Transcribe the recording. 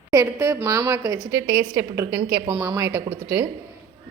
எடுத்து மாமாவுக்கு வச்சுட்டு டேஸ்ட் எப்படி இருக்குன்னு கேட்போம். மாமா கிட்ட கொடுத்துட்டு.